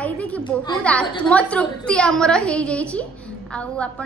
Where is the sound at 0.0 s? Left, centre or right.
Centre.